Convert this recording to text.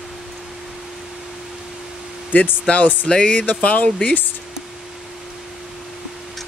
Didst thou slay the foul beast?